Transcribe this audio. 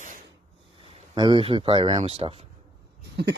Maybe if we play around with stuff.